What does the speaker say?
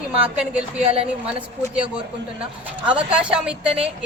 మా అక్కని గెలిపించాలని మనస్ఫూర్తిగా కోరుకుంటున్నా. అవకాశం ఇస్తేనే.